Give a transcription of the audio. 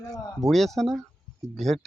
বুড়ি আছে না ঘেট।